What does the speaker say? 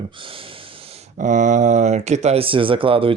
Китайці закладують.